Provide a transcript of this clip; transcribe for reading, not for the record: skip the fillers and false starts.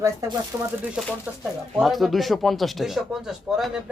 Price থাকবে আজকে মাত্র 250 টাকা। মাত্র 250 টাকা। 250। পরে আমি।